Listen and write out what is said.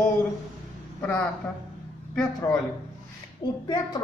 Ouro, prata, petróleo. O petróleo.